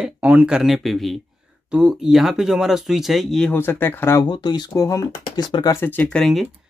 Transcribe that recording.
On करने पे भी। तो यहाँ पे जो हमारा स्विच है ये हो सकता है ख़राब हो, तो इसको हम किस प्रकार से चेक करेंगे।